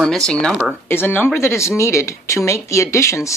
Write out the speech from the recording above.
Or missing number is a number that is needed to make the addition